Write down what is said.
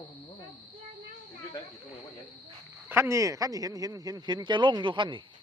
คันนี้เห็นแกลงอยู่คันนี้